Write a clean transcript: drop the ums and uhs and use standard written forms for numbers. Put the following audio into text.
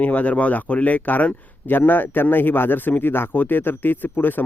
हे बाजारभाव दाखवलेले आहे, कारण ज्यांना त्यांना ही बाजार समिती दाखवते तर तेच पुढे.